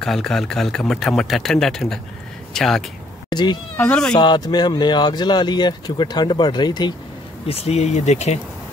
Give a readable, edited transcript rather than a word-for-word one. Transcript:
हल्का हल्का हल्का मट्ठा मट्ठा ठंडा ठंडा छा के जी। साथ में हमने आग जला ली है क्योंकि ठंड बढ़ रही थी, इसलिए ये देखें।